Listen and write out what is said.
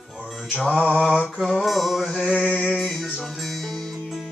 For Jocko Hazeldene.